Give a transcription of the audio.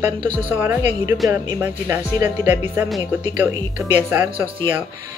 Tentu seseorang yang hidup dalam imajinasi dan tidak bisa mengikuti kebiasaan sosial.